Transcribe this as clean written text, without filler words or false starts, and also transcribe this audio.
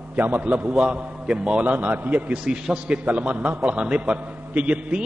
क्या मतलब हुआ कि मौलाना की या किसी शख्स के कलमा ना पढ़ाने पर कि ये तीन।